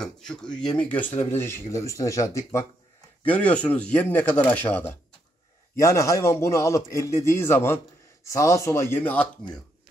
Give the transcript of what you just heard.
Şu yemi gösterebilecek şekilde üstüne aşağı dik bak. Görüyorsunuz yem ne kadar aşağıda. Yani hayvan bunu alıp ellediği zaman sağa sola yemi atmıyor.